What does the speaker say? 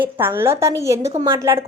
తనలో తను ఎందుకు మాట్లాడుకు.